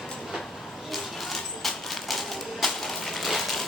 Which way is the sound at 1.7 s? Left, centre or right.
Centre.